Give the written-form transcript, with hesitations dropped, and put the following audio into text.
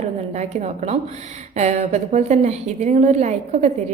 ഒന്ന് ഉണ്ടാക്കി നോക്കണം. അപ്പോൾ അതുപോലെ തന്നെ ഇതിന് നിങ്ങളൊരു ലൈക്കൊക്കെ തരും.